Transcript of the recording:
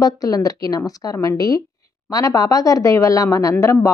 భక్తులందరికీ నమస్కారం అండి. మన బాబాగారి దయ వల్ల మనందరం.